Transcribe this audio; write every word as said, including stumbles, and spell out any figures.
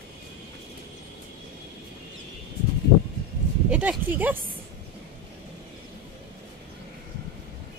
এটা কি গাছ?